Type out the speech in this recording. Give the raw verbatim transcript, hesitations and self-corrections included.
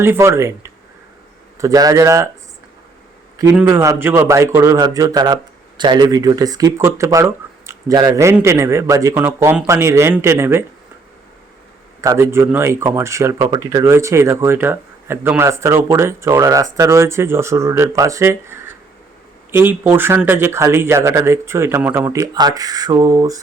Only for rent. তো যারা যারা কিনবে ভাবছো বা বাই করবে ভাবছো, তারা চাইলে ভিডিওটা স্কিপ করতে পারো। যারা রেন্টে নেবে বা যে কোনো কোম্পানি রেন্টে নেবে, তাদের জন্য এই কমার্শিয়াল প্রপার্টিটা রয়েছে। এই দেখো, এটা একদম রাস্তার ওপরে, চওড়া রাস্তা রয়েছে যশোর রোডের পাশে। এই পোর্শনটা যে খালি জায়গাটা দেখছো, এটা মোটামুটি আটশো।